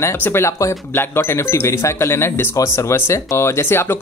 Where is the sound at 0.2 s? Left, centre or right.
Left.